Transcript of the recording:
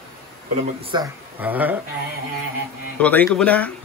Wala mag-isa. Ah. So, patayin ko muna.